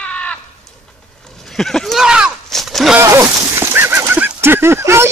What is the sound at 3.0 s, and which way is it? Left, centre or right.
Horse, right.